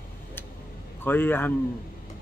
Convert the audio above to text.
거의 한